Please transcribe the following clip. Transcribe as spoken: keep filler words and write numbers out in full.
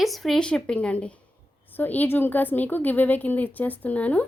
Free shipping అండి. So ఈ జుమ్కాస్ మీకు గివ్ అవే కింద ఇచ్చేస్తున్నాను.